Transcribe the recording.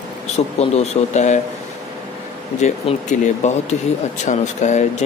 स्वप्न दोष होता है, ये उनके लिए बहुत ही अच्छा नुस्खा है।